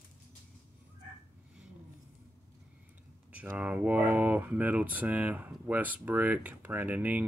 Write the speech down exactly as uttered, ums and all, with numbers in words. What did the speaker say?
John Wall, Middleton, Westbrook, Brandon Ingram.